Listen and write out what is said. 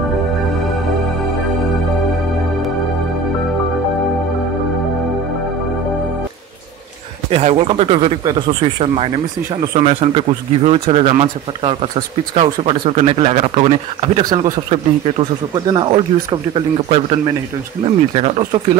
Hi, welcome back to Exotic Pet Association. My name is Nishan. दोस्तों मेरे channel पे कुछ गिव away चले जर्मन शेफर्ड का और कल्चर स्पीच का, उसे पार्टिसिपेट करने के लिए अगर आप लोगों ने अभी तक चैनल को सब्सक्राइब नहीं किया तो सब्सक्राइब कर देना और गिव का वीडियो का लिंक आपको बटन में नहीं तो स्क्रीन में मिल जाएगा। दोस्तों फिलहाल।